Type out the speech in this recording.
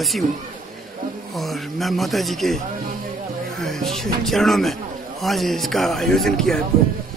हूँ और मैं माता जी के चरणों में आज इसका आयोजन किया है।